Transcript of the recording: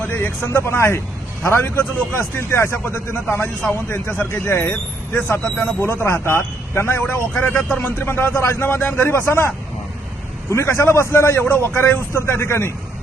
एकसंधपणा आहे. ठराविकच लोक असतील ते अशा पद्धतीनं तानाजी सावंत यांच्यासारखे जे आहेत ते सातत्यानं बोलत राहतात. त्यांना एवढ्या वकाऱ्या येतात तर मंत्रिमंडळाचा राजीनामा द्या आणि घरी बसा ना. तुम्ही कशाला बसलेला एवढं वकाऱ्या येऊस तर त्या ठिकाणी?